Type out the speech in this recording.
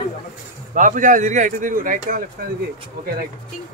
బాపు తిరిగి ఇటు తిరుగు, రైట్ లెఫ్ట్ తిరిగి. Okay right.